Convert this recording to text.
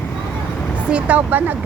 Sitaw ba nag